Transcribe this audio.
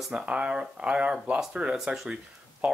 It's an IR blaster that's actually powered.